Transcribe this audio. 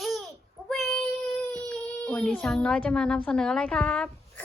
วันนี้ช้างน้อยจะมานำเสนออะไรครับ